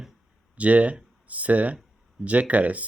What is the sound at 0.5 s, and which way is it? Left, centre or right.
Speech, right.